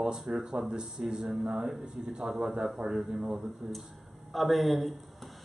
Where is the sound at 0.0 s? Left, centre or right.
Centre.